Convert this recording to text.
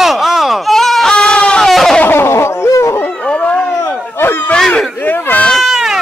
Oh! Oh! Oh, you made it! Yeah, bro.